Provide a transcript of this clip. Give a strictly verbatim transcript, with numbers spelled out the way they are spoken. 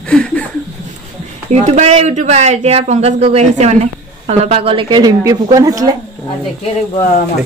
ইউটিউবাৰে YouTuber, এতিয়া পংকজ গগৈ আহিছে মানে। অলপ আগলৈকে ৰিম্পী ফুকন আছিলে।